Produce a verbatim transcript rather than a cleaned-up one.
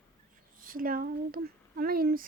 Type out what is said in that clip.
Silah aldım. Ama yirmi.